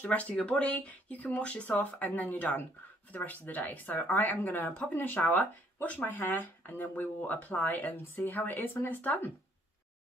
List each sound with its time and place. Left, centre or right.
0.0 s speech: left